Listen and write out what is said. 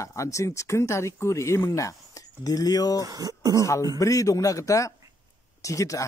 An·ching 10 tarikko re·emingna Delhi-o salbri dongna gita ticket ra·a.